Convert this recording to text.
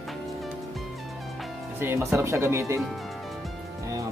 Kasi masarap siya gamitin. Ayan.